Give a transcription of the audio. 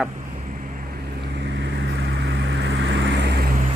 บ